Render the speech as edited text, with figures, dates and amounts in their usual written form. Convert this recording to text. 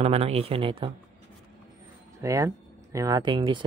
Naman ang issue nito. So ayan, yung ating